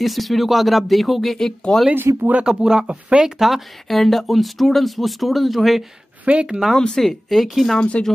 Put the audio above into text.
इस वीडियो को अगर आप देखोगे, एक कॉलेज ही पूरा का पूरा फेक था एंड वो स्टूडेंट्स जो है फेक नाम से, एक ही नाम से जो।